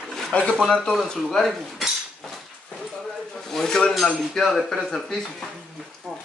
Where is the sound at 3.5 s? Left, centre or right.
Centre.